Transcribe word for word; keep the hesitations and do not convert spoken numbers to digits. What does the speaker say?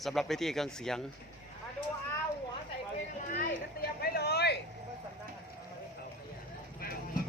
สำหรับเวทีเครื่องเสียง มาดูเอาหัวใส่เพลงอะไรก็เตรียมไว้เลย